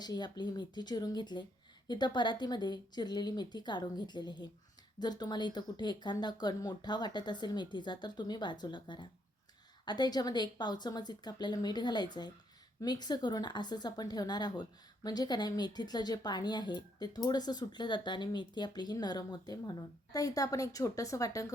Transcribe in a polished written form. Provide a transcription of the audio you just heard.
अशी आपली ही मेथी चिरून घेतले. इथं परातीमध्ये चिरलेली मेथी काढून घेतलेली आहे. जर तुम्हाला इथं कुठे एखादा कण मोठा वाटत असेल मेथीचा तर तुम्ही बाजूला करा. आता याच्यामध्ये एक पाव चमच इतकं आपल्याला मीठ घालायचं आहे. मिक्स करून असंच आपण ठेवणार आहोत, म्हणजे का नाही मेथीतलं जे पाणी आहे ते थोडंसं सुटलं जातं आणि मेथी आपली ही नरम होते म्हणून. आता इथं आपण एक छोटंसं वाटण.